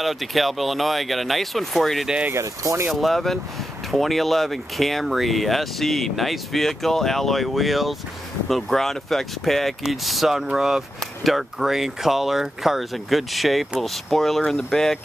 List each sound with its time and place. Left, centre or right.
0.0 s speech: centre
2.3 s speech: right
2.9 s speech: centre